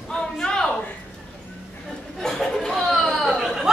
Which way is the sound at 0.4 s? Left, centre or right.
Centre.